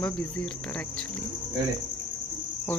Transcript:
ತುಂಬ ಬ್ಯುಸಿ ಇರ್ತಾರೆ ಆ್ಯಕ್ಚುಲಿ. ಹೇಳಿ.